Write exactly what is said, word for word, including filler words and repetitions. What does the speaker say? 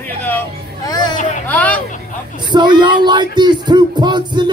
So y'all like these two punks in